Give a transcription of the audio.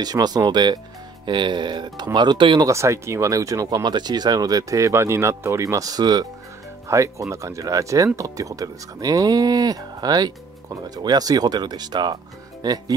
しますので、泊まるというのが最近はね、うちの子はまだ小さいので定番になっております。はい、こんな感じ。ラジェントっていうホテルですかね。はい、こんな感じでお安いホテルでした。ね。